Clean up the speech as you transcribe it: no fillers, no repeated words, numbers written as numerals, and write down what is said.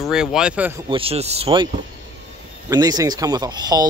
Rear wiper, which is sweet. And these things come with a whole